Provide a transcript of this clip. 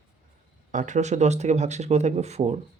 1810 থেকে ভাগশেষ কত থাকবে? 4।